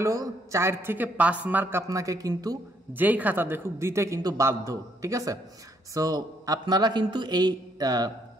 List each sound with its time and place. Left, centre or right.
0.0 s speech: right
1.8 s a man's voice: right
2.9 s speech: right
4.2 s a man's voice: right
6.6 s speech: right